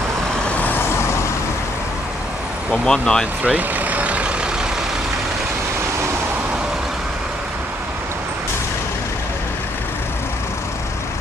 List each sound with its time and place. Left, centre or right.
0.6 s vehicle: left
2.7 s speech: centre
3.4 s vehicle: right